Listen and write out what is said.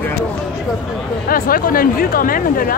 Ah, c'est vrai qu'on a une vue quand même de là.